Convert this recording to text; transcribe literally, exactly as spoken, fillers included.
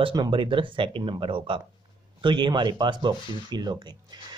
First number इधर second number होगा। तो ये हमारे पास बॉक्सेस फिल हो गए।